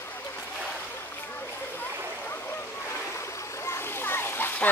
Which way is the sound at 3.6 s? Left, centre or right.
Left.